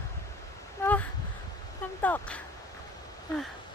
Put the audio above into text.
โอ้ น้ำตก